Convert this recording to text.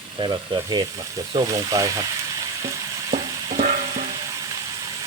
ใส่มะเขือเทศ มะเขือส้มลงไปครับ